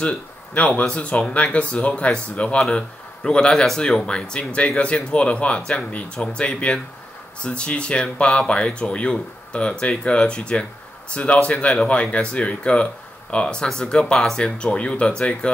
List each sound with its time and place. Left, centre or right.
0.6 s speech: left